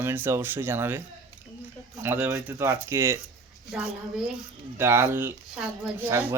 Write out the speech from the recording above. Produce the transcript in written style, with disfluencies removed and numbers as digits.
কমেন্টসে অবশ্যই জানাবে। আমাদের বাড়িতে তো আজকে ডাল হবে, ডাল, শাক ভাজা। শাক।